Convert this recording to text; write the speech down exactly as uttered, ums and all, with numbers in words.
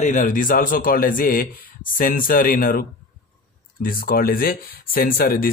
Nerve. This is also called as a sensory nerve. This is called as a sensory. This.